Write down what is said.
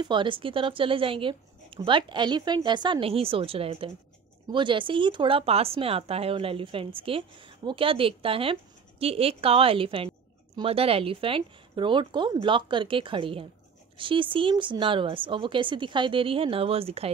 Forest की तरफ चले जाएंगे। बट एलिफेंट ऐसा नहीं सोच रहे थे। वो जैसे ही थोड़ा पास में आता है उन एलिफेंट्स के, वो क्या देखता है कि एक cow elephant, mother elephant road को ब्लॉक करके खड़ी है। She seems nervous, और वो कैसे दिखाई दे रही है? नर्वस दिखाई।